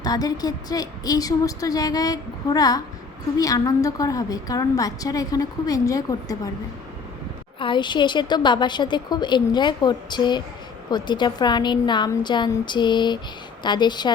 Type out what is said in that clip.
তাদের ক্ষেত্রে এই সমস্ত জায়গায় ঘোরা খুবই আনন্দকর হবে, কারণ বাচ্চারা এখানে খুব এনজয় করতে পারবে। আয়ুষী এসে তো বাবার সাথে খুব এনজয় করছে, প্রতিটা প্রাণীর নাম জানছে, তাদের সাথে।